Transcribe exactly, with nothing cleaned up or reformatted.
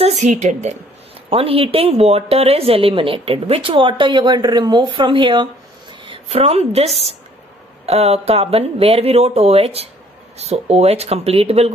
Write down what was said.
Is heated then. On heating, water is eliminated. Which water you're going to remove from here? From this uh, carbon where we wrote O H. So O H complete will